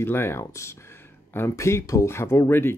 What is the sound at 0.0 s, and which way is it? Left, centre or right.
Speech, left.